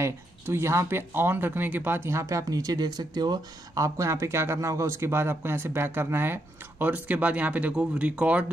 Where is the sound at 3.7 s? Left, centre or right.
Right.